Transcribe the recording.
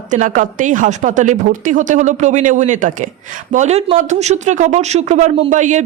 কাঁদতে না কাঁদতেই হাসপাতালে ভর্তি হতে হলো প্রবীণ অভিনেতাকে। বলিউড মাধ্যম সূত্রে খবর, শুক্রবার মুম্বাইয়ের